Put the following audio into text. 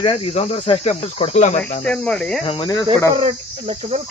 ಇದೊಂದು ವರ್ಷ ಅಷ್ಟೇ ಕೊಡಲ್ಲ ಮತ್ತೆ. ಏನ್ ಮಾಡಿ ಮುಂದಿನ ವರ್ಷ ಕೊಡಲ್ಲ. ಲೆಕ್ಕದಲ್ಲಿ.